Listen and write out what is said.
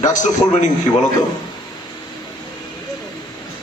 ডাক্সের full meaning কি বলতো?